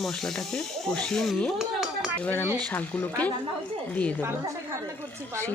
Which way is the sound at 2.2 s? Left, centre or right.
Left.